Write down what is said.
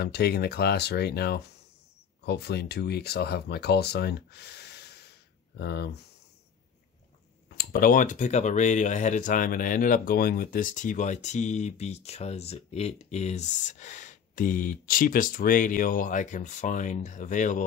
I'm taking the class right now. Hopefully in 2 weeks I'll have my call sign. But I wanted to pick up a radio ahead of time, and I ended up going with this TYT because it is the cheapest radio I can find available.